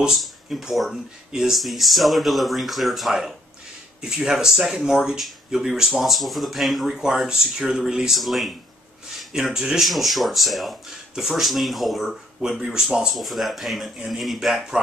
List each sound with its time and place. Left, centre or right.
0.0 s speech: centre